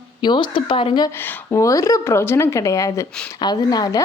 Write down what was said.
யோசித்து பாருங்க, ஒரு பிரயோஜனம் கிடையாது. அதனால.